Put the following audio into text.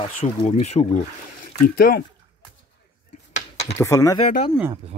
Sugou, me sugou. Então, eu tô falando a verdade mesmo, pessoal.